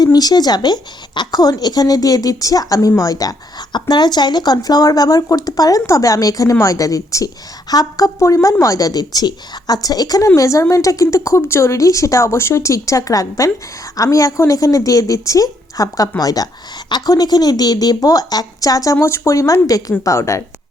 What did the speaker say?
মিশে যাবে। এখন এখানে দিয়ে দিচ্ছি আমি ময়দা। আপনারা চাইলে কর্নফ্লাওয়ার ব্যবহার করতে পারেন, তবে আমি এখানে ময়দা দিচ্ছি। হাফ কাপ পরিমাণ ময়দা দিচ্ছি। আচ্ছা, এখানে মেজারমেন্টটা কিন্তু খুব জরুরি, সেটা অবশ্যই ঠিকঠাক রাখবেন। আমি এখন এখানে দিয়ে দিচ্ছি হাফ কাপ ময়দা। এখন এখানে দিয়ে দিব 1 চা চামচ পরিমাণ বেকিং পাউডার।